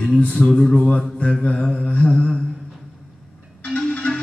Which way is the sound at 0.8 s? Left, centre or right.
Left.